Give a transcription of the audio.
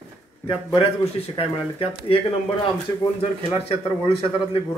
त्यात बऱ्याच गोष्टी शिकायला मिळाल्या. त्यात एक नंबर आमचे कोण जर खिलार क्षेत्र वळू क्षेत्रातले गुरु.